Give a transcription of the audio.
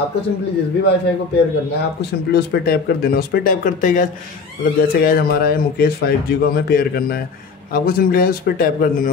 आपको सिंपली जिस भी वाईफाई को पेयर करना है आपको सिंपली उस पर टैप कर देना। उस पर टैप करते ही गाइस मतलब जैसे गाइस हमारा है मुकेश 5G को हमें पेयर करना है, आपको सिंपली उस पर टैप कर देना।